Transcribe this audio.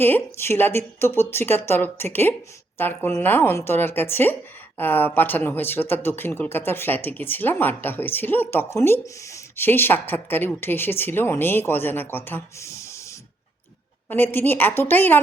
শিলাদিত্য পত্রিকার তরফ থেকে তার কন্যা অন্তরার কাছে পাঠানো হয়েছিল। তার দক্ষিণ কলকাতার ফ্ল্যাটে গেছিলাম, আড্ডা হয়েছিল। তখনই সেই সাক্ষাৎকারে উঠে এসেছিল অনেক অজানা কথা। মানে তিনি এতটাই।